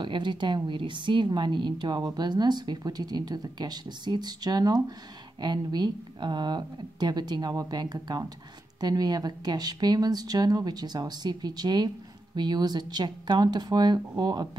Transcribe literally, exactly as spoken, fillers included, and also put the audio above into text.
So every time we receive money into our business, we put it into the cash receipts journal and we uh, debiting our bank account. Then we have a cash payments journal, which is our C P J. We use a check counterfoil or a